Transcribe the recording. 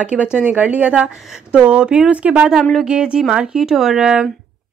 बाकी बच्चों ने कर लिया था। तो फिर उसके बाद हम लोग गए जी मार्केट और।